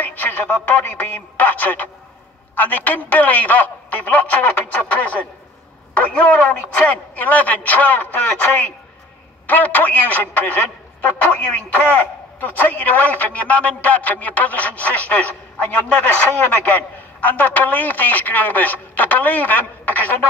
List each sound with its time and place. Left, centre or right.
0.0 s a man's voice: left
9.5 s a man's voice: left